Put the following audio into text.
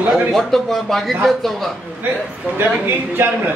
वट्ट मागितले 14. नाही, त्यापैकी 4 मिळाले.